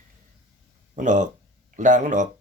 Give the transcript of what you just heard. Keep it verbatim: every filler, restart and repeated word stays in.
มันออกล่างมันออก